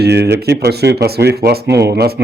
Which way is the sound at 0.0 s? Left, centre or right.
Right.